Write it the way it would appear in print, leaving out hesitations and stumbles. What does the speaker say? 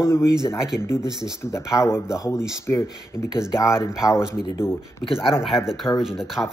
Only reason I can do this is through the power of the Holy Spirit and because God empowers me to do it. Because I don't have the courage and the confidence.